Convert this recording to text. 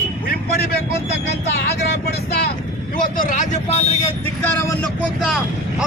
ಹಿಂಪಡಿಬೇಕು ಅಂತಕ್ಕಂಥ ಆಗ್ರಹ ಪಡಿಸ್ತಾ, ಇವತ್ತು ರಾಜ್ಯಪಾಲರಿಗೆ ಧಿಕ್ಕಾರವನ್ನು ಕೂಗ್ತಾ.